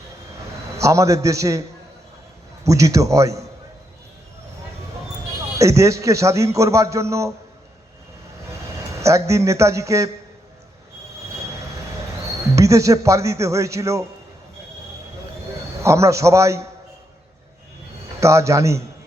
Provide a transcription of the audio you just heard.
আমাদের দেশে পূজিত হয়। এই দেশকে স্বাধীন করবার জন্য একদিন নেতাজিকে বিদেশে পাড়ি দিতে হয়েছিল, আমরা সবাই তা জানি।